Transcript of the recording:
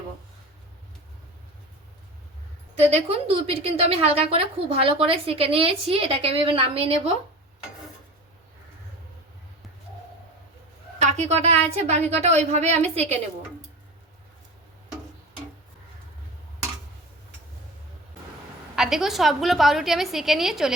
তো দেখুন, দু পিঠ কিন্তু আমি হালকা করে খুব ভালো করে সেঁকে নিয়েছি। এটাকে আমি এবার নামিয়ে নেব। বাকি কটা আছে, বাকি কটা ওইভাবে আমি সেঁকে নেব। আর দেখুন, সবগুলো পাউরুটি আমি সেঁকে নিয়ে চলে।